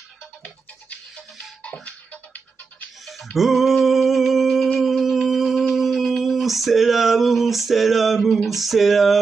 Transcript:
Ouh, c'est l'amour, c'est l'amour, c'est l'amour.